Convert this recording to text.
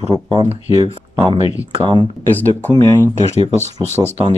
Եվրոպան եւ Ամերիկան։ Այս դեպքում միայն դեռևս Ռուսաստանի։